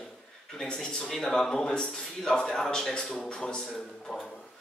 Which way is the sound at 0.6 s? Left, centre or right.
Centre.